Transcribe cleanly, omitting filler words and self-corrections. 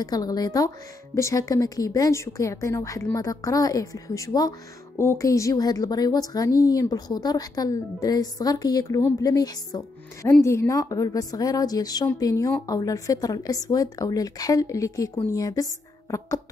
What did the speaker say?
الغليظة باش هكا ما كيبانش وكيعطينا واحد المذاق رائع في الحشوه، وكيجيو هاد البريوات غنيين بالخضر وحتى الدراري الصغار كياكلوهم بلا ما يحسوا. عندي هنا علبة صغيرة ديال الشامبينيون اولا الفطر الأسود اولا الكحل اللي كيكون يابس، رقدته.